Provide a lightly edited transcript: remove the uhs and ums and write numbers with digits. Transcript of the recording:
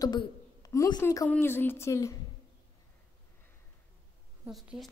Чтобы мухи никому не залетели. У нас тут есть.